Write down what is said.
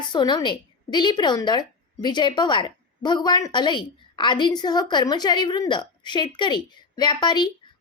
सोनवणे, दिलीप रौंदळ, विजय पवार, भगवान अलई आदींसह कर्मचारी वृंद, शेतकरी, व्यापारी.